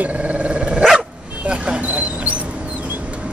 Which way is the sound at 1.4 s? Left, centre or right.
Right.